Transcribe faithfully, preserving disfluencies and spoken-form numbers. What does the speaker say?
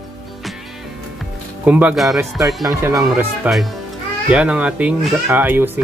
Kumbaga, restart lang siya ng restart. Yan ang ating aayusin.